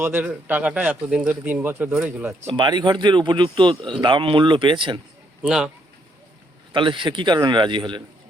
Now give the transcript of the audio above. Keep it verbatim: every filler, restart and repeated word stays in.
আমাদের টাকাটা এতদিন ধরে, তিন বছর ধরে ঝুলাচ্ছে। বাড়ি ঘরদের উপযুক্ত দাম মূল্য পেয়েছেন? না। তাহলে সে কি কারণে রাজি হলেন?